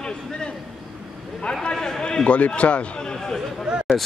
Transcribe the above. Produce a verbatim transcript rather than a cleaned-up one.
Gol iptal.